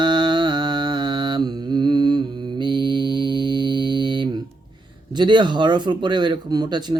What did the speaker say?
মিম। যদি হরফের উপরে এরকম মোটা চিহ্ন।